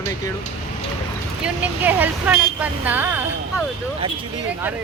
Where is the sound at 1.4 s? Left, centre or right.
Centre.